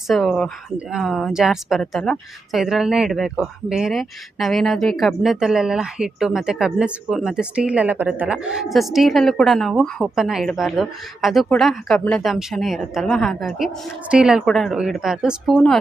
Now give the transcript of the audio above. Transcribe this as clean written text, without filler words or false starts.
Jars ಬರುತ್ತಲ್ಲ, so ಇದರಲ್ಲೇ ಇಡಬೇಕು. ಬೇರೆ ನಾವೇನಾದರೂ ಈ ಕಬ್ಬಿಣದಲ್ಲೆಲ್ಲ ಇಟ್ಟು ಮತ್ತು ಕಬ್ಬಿಣದ ಸ್ಪೂನ್ ಮತ್ತು ಸ್ಟೀಲೆಲ್ಲ ಬರುತ್ತಲ್ಲ, ಸೊ ಸ್ಟೀಲಲ್ಲೂ ಕೂಡ ನಾವು ಉಪ್ಪನ್ನು ಇಡಬಾರ್ದು. ಅದು ಕೂಡ ಕಬ್ಬಿಣದ ಅಂಶನೇ ಇರುತ್ತಲ್ವ, ಹಾಗಾಗಿ ಸ್ಟೀಲಲ್ಲಿ ಕೂಡ ಇಡಬಾರ್ದು. ಸ್ಪೂನು.